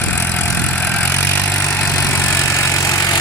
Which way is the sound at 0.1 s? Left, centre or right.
Left.